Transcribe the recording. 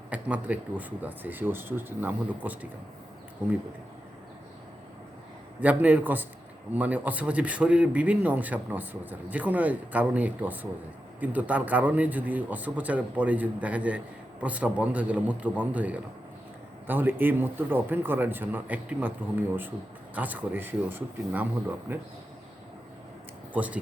একমাত্র একটি ওষুধ আছে, সেই ওষুধটির নাম হলো কস্টিকাম, হোমিওপ্যাথি। যে আপনি এর মানে অস্ত্রোপচার শরীরের বিভিন্ন অংশে আপনার অস্ত্রোপচার, যে কোনো কারণে একটু অস্ত্রোপচার, কিন্তু তার কারণে যদি অস্ত্রোপচারের পরে যদি দেখা যায় প্রস্রাব বন্ধ হয়ে গেল, মূত্র বন্ধ হয়ে গেল, তাহলে এই মূত্রটা ওপেন করার জন্য একটি মাত্র হোমিও ওষুধ কাজ করে, সেই ওষুধটির নাম হলো আপনার কস্টিকাম।